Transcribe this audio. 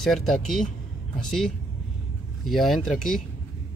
Inserta aquí, así, y ya entra aquí.